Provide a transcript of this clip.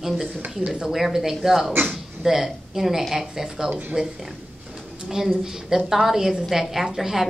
In the computer, so wherever they go, the internet access goes with them. And the thought is that after having